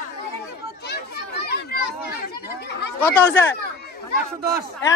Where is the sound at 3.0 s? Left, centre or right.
Centre.